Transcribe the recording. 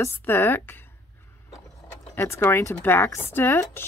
This thick. It's going to backstitch.